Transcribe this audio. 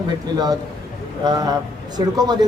भेटलेलो आहोत. सिडकोमधील.